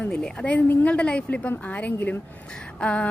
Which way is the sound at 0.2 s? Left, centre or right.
Centre.